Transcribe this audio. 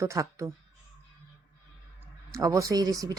থাকতো। অবশ্যই এই রেসিপিটা।